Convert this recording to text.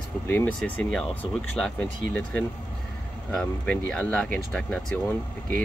Das Problem ist, hier sind ja auch so Rückschlagventile drin. Wenn die Anlage in Stagnation geht,